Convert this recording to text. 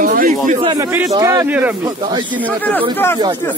Специально перед камерами. Дайте мне на территорию предприятия.